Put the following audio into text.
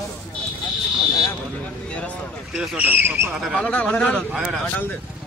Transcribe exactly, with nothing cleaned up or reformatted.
तेरह सौ। तेरह सौ। आधा डाल। आधा डाल।